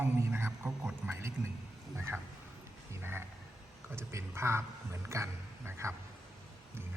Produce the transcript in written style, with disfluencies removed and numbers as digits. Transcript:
องนี้นะครับ ก็กดหมายเลข1นะครับ นี่นะฮะ ก็จะเป็นภาพเหมือนกันนะครับ นี่นะ